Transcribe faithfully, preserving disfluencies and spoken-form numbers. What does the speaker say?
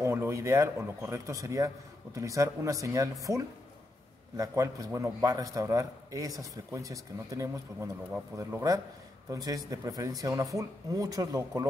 O lo ideal o lo correcto sería utilizar una señal full, la cual pues bueno va a restaurar esas frecuencias que no tenemos, pues bueno, lo va a poder lograr. Entonces, de preferencia una full. Muchos lo colocan.